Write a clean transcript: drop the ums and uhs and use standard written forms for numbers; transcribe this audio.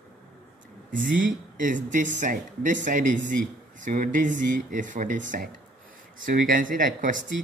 Z is this side. This side is Z. So this Z is for this side. So we can say that cos